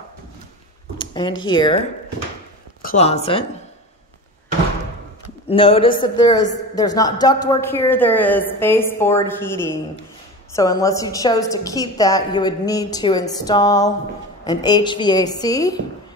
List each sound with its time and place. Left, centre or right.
0.9 s a sound: centre
1.5 s a man's voice: centre
2.8 s speech: left
5.5 s a man's voice: centre